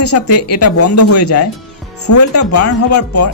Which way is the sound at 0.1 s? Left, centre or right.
Left.